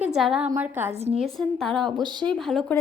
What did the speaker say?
যারা আমার কাজ নিয়েছেন তারা অবশ্যই ভালো করে।